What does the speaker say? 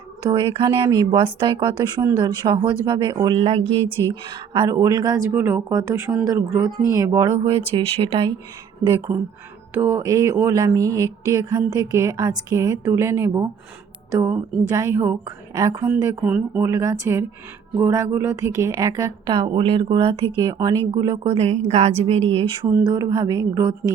তো এখানে আমি বস্তায় কত সুন্দর সহজভাবে ওল লাগিয়েছি আর ওল গাছগুলো কত সুন্দর গ্রোথ নিয়ে বড় হয়েছে সেটাই দেখুন। তো এই ওল আমি একটি এখান থেকে আজকে তুলে নেব। তো যাই হোক, এখন দেখুন ওল গাছের গোড়াগুলো থেকে এক একটা ওলের গোড়া থেকে অনেকগুলো করে গাছ বেরিয়ে সুন্দরভাবে গ্রোথ নিয়ে।